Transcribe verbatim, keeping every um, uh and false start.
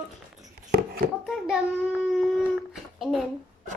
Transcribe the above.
Oturdum. Enin.